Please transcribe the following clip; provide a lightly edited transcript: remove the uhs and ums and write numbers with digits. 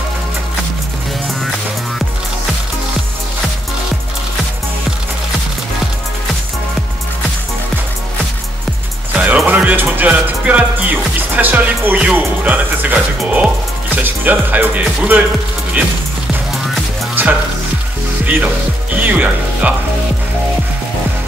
자, 여러분을 위해 존재하는 특별한 이유, Especially for you라는 뜻을 가지고 2019년 가요계의 문을 두드린 당찬 리더 이유 양입니다.